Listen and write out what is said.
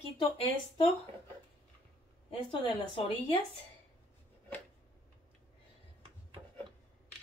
Quito esto de las orillas.